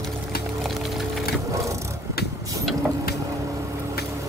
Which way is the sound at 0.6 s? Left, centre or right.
Centre.